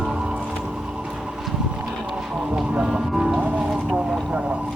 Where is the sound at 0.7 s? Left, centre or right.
Right.